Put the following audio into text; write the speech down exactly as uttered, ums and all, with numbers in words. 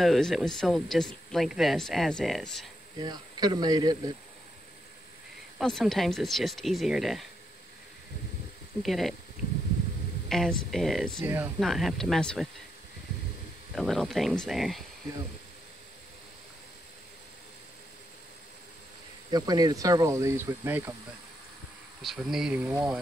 It was sold just like this, as is. Yeah, could have made it, but... Well, sometimes it's just easier to get it as is and Yeah. not have to mess with the little things there. Yeah. If we needed several of these, we'd make them, but just with needing one.